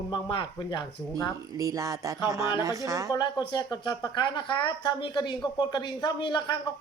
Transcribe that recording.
มากๆเป็นอย่างสูงครับ ลีลาตา เข้ามาแล้วก็อย่าลืมกดไลค์กดแชร์กด subscribe นะครับ ถ้ามีกระดิ่งก็กดกระดิ่ง ถ้ามีระฆังก็